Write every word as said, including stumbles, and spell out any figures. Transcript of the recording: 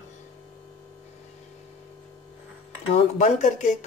आंख बंद करके।